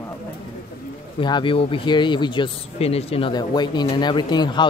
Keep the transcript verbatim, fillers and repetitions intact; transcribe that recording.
We have you over here. We just finished, you know, the waiting and everything. How